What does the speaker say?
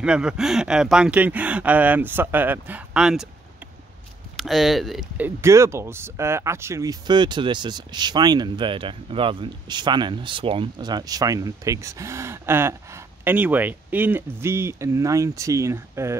Remember banking. And Goebbels actually referred to this as Schwanenwerder rather than Schwanen, swan, as Schweinen, pigs. Anyway, in the 19.